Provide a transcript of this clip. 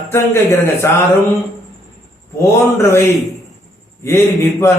அஸ்தங்க கிரக சாரம் போன்றவை ஏறி நிற்பார்.